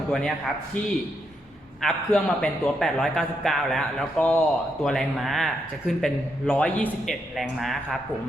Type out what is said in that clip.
ตัวนี้ครับที่ อัพเครื่องมาเป็นตัว 899 แล้ว แล้วก็ตัวแรงม้าจะขึ้นเป็น 121 แรงม้าครับผม